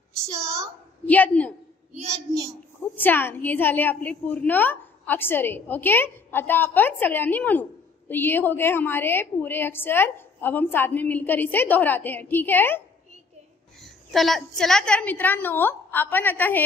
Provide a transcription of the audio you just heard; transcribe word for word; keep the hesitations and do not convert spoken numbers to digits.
क्ष. यज्ञ. यज्ञ. खूप छान. हे झाले आपले पूर्ण अक्षरे. ओके, आता आपण सगळ्यांनी म्हणू. तो ये हो गए हमारे पूरे अक्षर. अब हम साथ में मिलकर इसे दोहराते हैं, ठीक है? ठीक है. चला चला तर मित्रांनो, आपण आता हे.